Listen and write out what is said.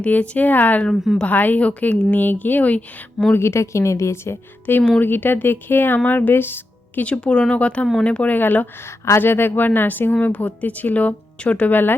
দিয়েছে, আর ভাই ওকে নিয়ে গিয়ে ওই মুরগিটা কিনে দিয়েছে। তো এই মুরগিটা দেখে আমার বেশ কিছু পুরনো কথা মনে পড়ে গেল। আজাদ একবার নার্সিংহোমে ভর্তি ছিল ছোটোবেলায়।